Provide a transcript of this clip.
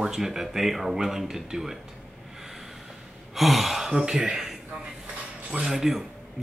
Fortunate that they are willing to do it. Okay. What did I do?